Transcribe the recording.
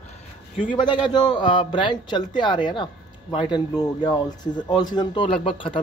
क्योंकि पता है क्या, जो ब्रांड चलते आ रहे हैं ना, white and blue हो गया, ऑल सीजन तो लगभग ख़त्म।